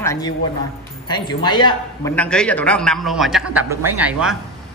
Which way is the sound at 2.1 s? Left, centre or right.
Centre.